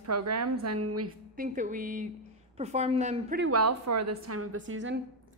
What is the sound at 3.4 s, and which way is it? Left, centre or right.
A woman's voice, right.